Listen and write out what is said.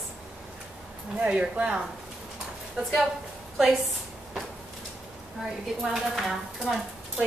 I know, you're a clown. Let's go. Place. All right, you're getting wound up now. Come on. Place.